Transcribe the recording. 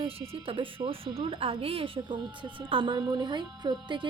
এসেছি, তবে শো শুরুর আগেই এসে পৌঁছেছি। আমার মনে হয় প্রত্যেকে।